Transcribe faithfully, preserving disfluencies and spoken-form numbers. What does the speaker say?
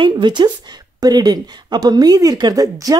Which is pyridine. அப்போ மீதி இருக்கிறத.